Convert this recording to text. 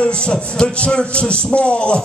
The church is small.